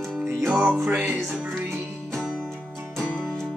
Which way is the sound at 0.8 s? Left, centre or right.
Right.